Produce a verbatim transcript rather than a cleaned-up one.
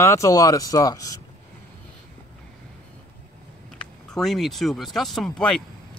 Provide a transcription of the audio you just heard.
That's a lot of sauce. Creamy too, but it's got some bite.